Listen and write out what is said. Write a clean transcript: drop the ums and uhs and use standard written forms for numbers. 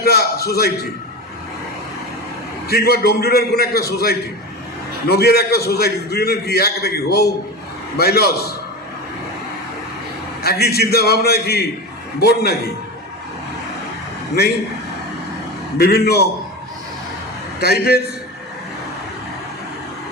একটা সোসাইটি কিংবা ডোমজুড়ের কোনো একটা সোসাইটি, নদীর একটা সোসাইটি, দুজনের কি এক নাকি? হুবহু বাইলস একই চিন্তা ভাবনায় কি বোর্ড নাকি নেই? বিভিন্ন টাইপের।